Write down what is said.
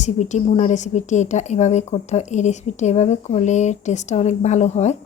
ভুনা রেসিপিটি এটা এভাবে করতে হয়। এই রেসিপিটি এভাবে করলে টেস্টটা অনেক ভালো হয়।